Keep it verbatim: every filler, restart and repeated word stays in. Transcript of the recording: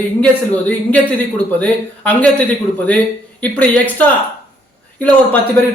இங்கே செல்வது, இங்கே திதி கொடுப்பது, அங்கே திதி கொடுப்பது, இப்படி எக்ஸ்ட்ரா இல்லை ஒரு பத்து பேருக்கு.